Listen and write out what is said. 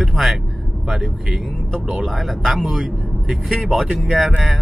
Kích hoạt và điều khiển tốc độ lái là 80. Thì khi bỏ chân ga ra.